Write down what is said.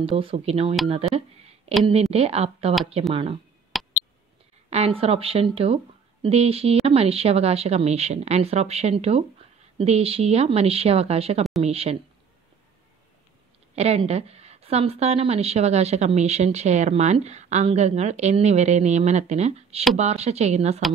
സുഖിനോ എന്നത് എന്തിന്റെ ആപ്തവാക്യമാണ്? ആൻസർ ഓപ്ഷൻ 2, ദേശീയ മനുഷ്യാവകാശ commission. Answer option 2, ദേശീയ മനുഷ്യാവകാശ കമ്മീഷൻ. 2. സംസ്ഥാന മനുഷ്യാവകാശ കമ്മീഷൻ ചെയർമാൻ, അംഗങ്ങൾ എന്നിവരെ നിയമനത്തിന് ശുപാർശ ചെയ്യുന്ന